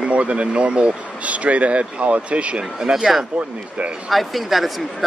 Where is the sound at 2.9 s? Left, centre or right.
Centre.